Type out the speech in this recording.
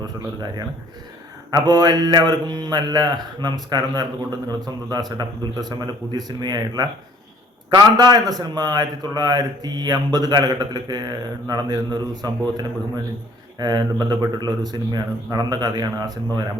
സന്തോഷമുള്ള ഒരു കാര്യമാണ്. അപ്പോൾ എല്ലാവർക്കും നല്ല നമസ്കാരം നേർന്നുകൊണ്ട് നിങ്ങളുടെ സ്വന്തം ദാസേട്ട ദുൽഖർ സൽമാന്റെ പുതിയ സിനിമയായിട്ടുള്ള കാന്ത എന്ന സിനിമ 1950 കാലഘട്ടത്തിലൊക്കെ നടന്നിരുന്ന ഒരു സംഭവത്തിനെ ബന്ധപ്പെട്ടിട്ടുള്ള ഒരു സിനിമയാണ്, നടന്ന കഥയാണ് ആ സിനിമ വരാൻ.